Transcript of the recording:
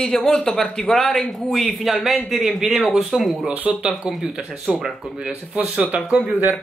Video molto particolare in cui finalmente riempiremo questo muro sotto al computer, cioè sopra al computer. Se fosse sotto al computer.